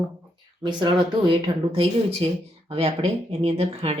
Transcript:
મિશ્રણ હતું એ ઠંડુ થઈ ગયું છે. હવે આપણે એની અંદર ખાંડ.